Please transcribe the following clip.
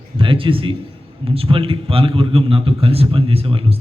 దయచేసి మున్సిపాలిటీ పాలకవర్గం నాతో కలిసి పనిచేసే వాళ్ళు.